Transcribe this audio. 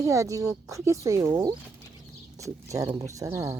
해야지 이거 크겠어요. 진짜로 못 살아.